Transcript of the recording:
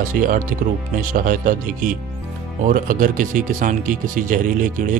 राशि आर्थिक रूप में सहायता देगी। और अगर किसी किसान की किसी जहरीले कीड़े।